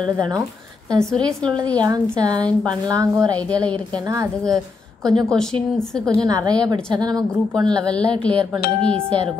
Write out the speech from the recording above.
எழுதணும். சுரேஷில் உள்ளது ஏன் ஜாயின் பண்ணலாங்க ஒரு ஐடியாவில் இருக்கேன்னா, அது கொஞ்சம் கொஷின்ஸு கொஞ்சம் நிறையா படித்தா தான் நம்ம குரூப் 1 லெவலில் கிளியர் பண்ணுறதுக்கு ஈஸியாக இருக்கும்.